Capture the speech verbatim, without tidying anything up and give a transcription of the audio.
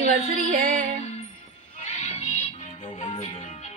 Anniversary है।